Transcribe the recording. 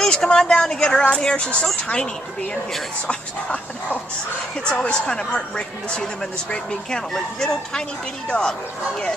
Please come on down to get her out of here. She's so tiny to be in here. It's always, God, it's always kind of heartbreaking to see them in this great big kennel. Like little tiny bitty dog. Yes.